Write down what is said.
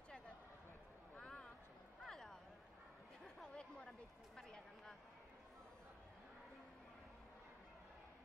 Čega? A dobro. Uvijek mora biti bar jedan, da.